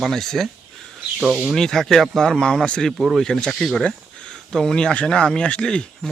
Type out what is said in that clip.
বানাইছে। তো উনি থাকে আপনার মাওনা শ্রীপুর, ওইখানে চাকরি করে। তো উনি আসে না, আমি আসলেই।